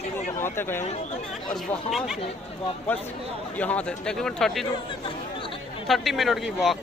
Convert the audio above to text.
मैं वहाँ तक आया हूँ और वहाँ से वापस यहाँ तक तकरीबन 30 to 30 minute की वॉक।